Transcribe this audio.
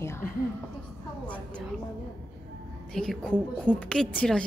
이야, 진짜 되게 곱게 칠하시.